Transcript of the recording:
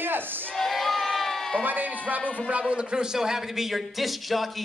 Yes. Well, my name is Raboo from Raboo and the Crew. So happy to be your disc jockey.